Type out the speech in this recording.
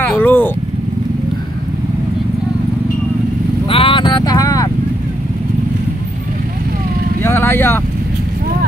Dulu. Tahan, tahan. Ya lah ya.